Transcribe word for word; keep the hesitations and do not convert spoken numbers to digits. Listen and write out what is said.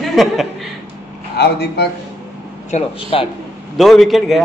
आओ दीपक. चलो स्टार्ट. दो विकेट गया.